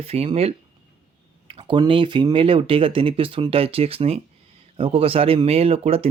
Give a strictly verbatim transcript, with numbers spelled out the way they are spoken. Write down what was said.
Female. కొన్ని ఫీమేలే ఉట్టిగా తినిపిస్తుంటాయి చిక్స్ని, ఒక్కొక్కసారి మేల్ కూడా.